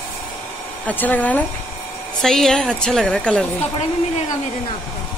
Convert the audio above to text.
अच्छा लग रहा है ना? सही है, अच्छा लग रहा है कलर भी। कपड़े में मिलेगा मेरे नाप का।